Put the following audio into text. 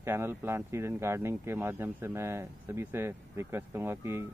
Channel plant seed and gardening के माध्यम से मैं सभी से रिक्वेस्ट करूंगा कि।